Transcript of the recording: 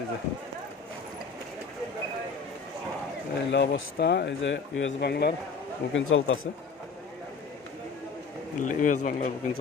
এই অবস্থা। এই যে ইউএস বাংলার বুকিং চলতেছে, ইউএস বাংলার বুকিং।